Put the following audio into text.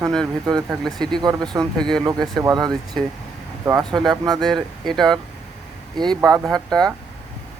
ভিতরে থাকলে city corporation থেকে লোক এসে বাধা দিচ্ছে। তো আসলে আপনাদের এটার এই বাধাটা।